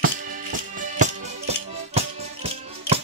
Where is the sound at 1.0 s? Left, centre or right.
Centre.